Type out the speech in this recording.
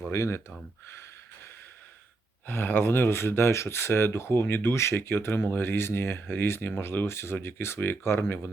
Тварини там. А вони розглядають, що це духовні душі, які отримали різні можливості завдяки своїй кармі. Вони